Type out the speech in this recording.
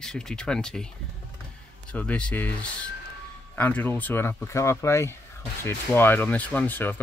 65020. So this is Android Auto and Apple CarPlay. Obviously it's wired on this one, so I've got